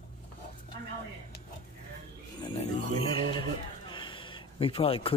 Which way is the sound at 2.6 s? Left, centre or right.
Left.